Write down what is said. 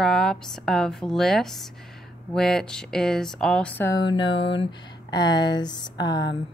Drops of Liss, which is also known as